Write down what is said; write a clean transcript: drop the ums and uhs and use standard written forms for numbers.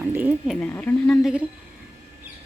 అండి. నేను అరుణానందగిరి.